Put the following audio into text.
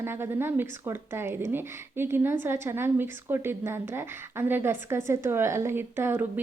ಚೆನ್ನಾಗಿ ಅದನ್ನು ಮಿಕ್ಸ್ ಕೊಡ್ತಾ ಇದ್ದೀನಿ. ಈಗ ಇನ್ನೊಂದು ಸಲ ಚೆನ್ನಾಗಿ ಮಿಕ್ಸ್ ಕೊಟ್ಟಿದ್ನಂದರೆ, ಗಸಗಸೆ ಎಲ್ಲ ಹಿಟ್ಟು ರುಬ್ಬಿ.